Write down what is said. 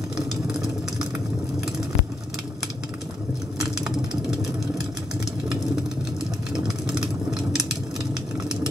(no speech)